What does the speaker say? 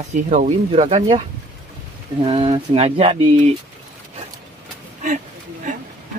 Kasih Rowin juragan ya. Sengaja di.